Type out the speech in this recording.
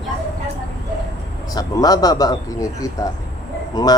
Sa bumababa ang kinikita,